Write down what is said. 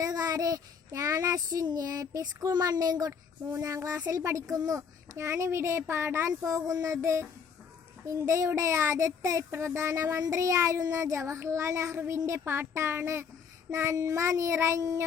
കൂട്ടുകാരെ, ഞാൻ Ashwin, AP school Mannankode മൂന്നാം ക്ലാസ്സിൽ പഠിക്കുന്നു. ഞാനിവിടെ പാടാൻ പോകുന്നത് ഇന്ത്യയുടെ ആദ്യത്തെ പ്രധാനമന്ത്രിയായിരുന്ന ജവഹർലാൽ നെഹ്റുവിന്റെ പാട്ടാണ്. നന്മ നിറഞ്ഞ.